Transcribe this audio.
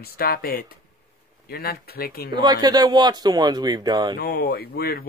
Stop it. You're not clicking on. Why can't I watch the ones we've done? No, we're.